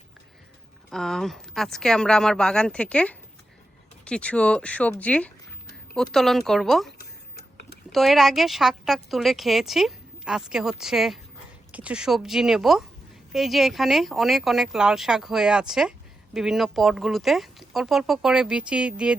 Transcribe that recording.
আজকে আমরা আমার বাগান থেকে কিছু সবজি উত্তোলন করব। তো এর আগে শাক টাক তুলে খেয়েছি, আজকে হচ্ছে কিছু সবজি নেব। এই যে এখানে অনেক অনেক লাল শাক হয়ে আছে বিভিন্ন পটগুলোতে, অল্প অল্প করে বিচি দিয়ে।